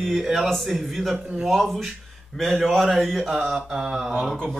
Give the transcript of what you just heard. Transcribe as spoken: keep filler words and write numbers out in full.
Ela servida com ovos melhora aí a, a... Maluco.